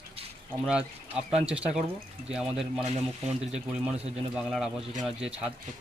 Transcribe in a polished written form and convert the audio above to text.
আমরা আপ্রাণ চেষ্টা করব যে আমাদের মাননীয় মুখ্যমন্ত্রী যে গরিব মানুষের জন্য বাংলার আবাস যোজনার যে ছাদ।